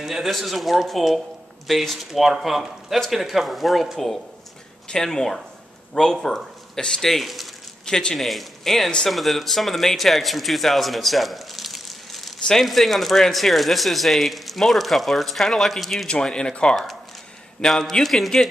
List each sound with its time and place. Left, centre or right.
0.0 s speech: centre
4.8 s speech: centre
6.2 s a sound: centre
6.8 s speech: centre
7.1 s speech: centre
7.8 s speech: centre
8.3 s speech: centre
16.1 s a man's voice: left; by 18.5 s centre